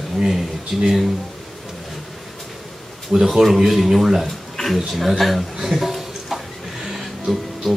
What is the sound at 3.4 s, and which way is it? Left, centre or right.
Speech, centre.